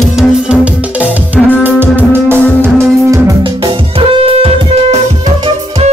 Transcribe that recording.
(no speech)